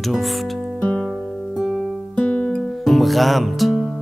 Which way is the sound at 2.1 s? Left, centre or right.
Left.